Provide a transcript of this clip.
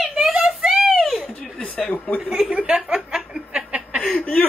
Nigga, C. Did you just say wee? You.